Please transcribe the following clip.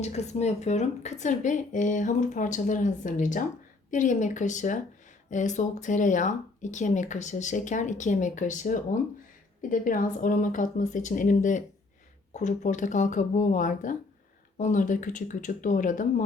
Kısmı yapıyorum. Kıtır bir hamur parçaları hazırlayacağım. 1 yemek kaşığı soğuk tereyağı, 2 yemek kaşığı şeker, 2 yemek kaşığı un. Bir de biraz aroma katması için elimde kuru portakal kabuğu vardı. Onları da küçük küçük doğradım.